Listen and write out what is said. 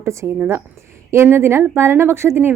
ചെയ്യുന്നത് എന്നതിനാൽ ഭരണപക്ഷത്തിന്.